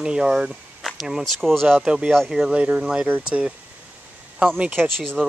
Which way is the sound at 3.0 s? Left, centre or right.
Right.